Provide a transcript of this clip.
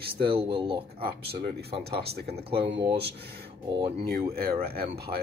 Still will look absolutely fantastic in the Clone Wars or New Era Empire.